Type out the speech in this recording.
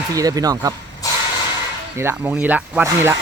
ฟรีเด้อพี่น้องครับ นี่ละมองนี่ละวัดนี่ละ